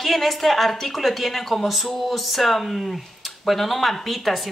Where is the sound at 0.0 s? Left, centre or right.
Centre.